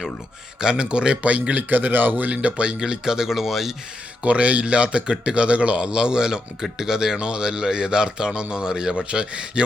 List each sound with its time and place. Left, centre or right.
0.6 s speech: right
1.7 s speech: right
2.3 s speech: right
2.7 s speech: centre
4.2 s speech: right